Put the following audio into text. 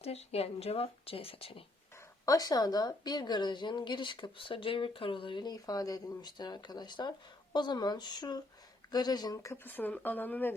Yani cevap C seçeneği. Aşağıda bir garajın giriş kapısı cebir karoları ile ifade edilmiştir arkadaşlar. O zaman şu garajın kapısının alanı nedir?